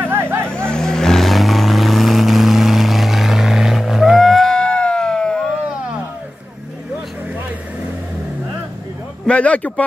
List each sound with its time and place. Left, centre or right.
0.0 s vehicle: right
0.7 s vehicle: centre
9.2 s speech: left